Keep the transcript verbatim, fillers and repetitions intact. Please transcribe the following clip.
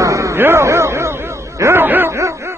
Yeah. Yeah.